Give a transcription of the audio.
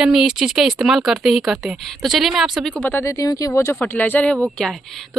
में इस चीज़ का इस्तेमाल करते ही करते हैं। तो चलिए मैं आप सभी को बता देती हूँ कि वो जो फर्टिलाइज़र है वो क्या है। तो